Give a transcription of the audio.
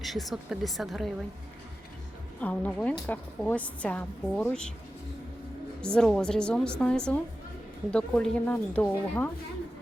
650 гривень. А в новинках ось ця поруч з розрізом знизу до коліна, довга.